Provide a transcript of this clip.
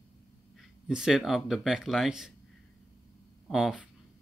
Instead of the backlight off.